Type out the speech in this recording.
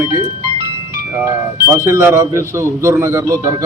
తహసీల్దార్ office Huzur నగర్లో.